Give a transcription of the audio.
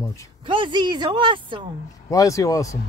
Much? Because he's awesome. Why is he awesome?